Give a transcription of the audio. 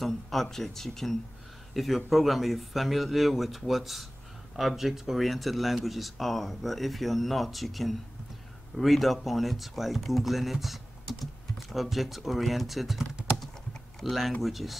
On objects. You can, if you're a programmer, you're familiar with what object-oriented languages are, but if you're not, you can read up on it by googling it. Object-oriented languages.